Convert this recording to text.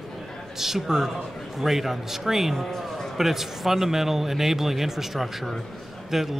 super great on the screen, but it's fundamental enabling infrastructure that